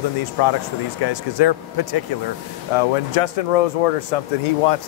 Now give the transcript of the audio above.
These products for these guys because they're particular. When Justin Rose orders something, he wants